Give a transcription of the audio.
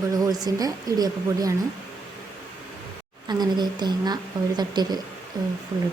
ഹോൾസിന്റെ ഇടിയപ്പ പൊടിയാണ്. അങ്ങനെ തേങ്ങ ഒരു തട്ടിൽ ഫുള്ള്.